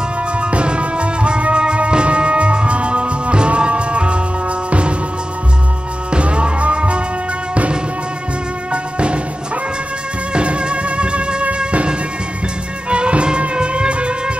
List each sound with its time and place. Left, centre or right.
0.4 s music: right
6.1 s music: right
8.7 s music: right
10.3 s music: right